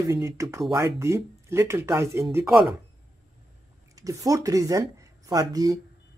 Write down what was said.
We need to provide the lateral ties in the column. The fourth reason for the